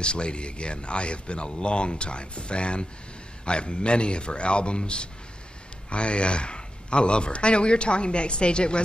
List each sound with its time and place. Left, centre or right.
0.0 s speech: left